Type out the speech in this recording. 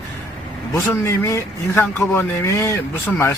무슨 님이 인상커버님이 무슨 말씀.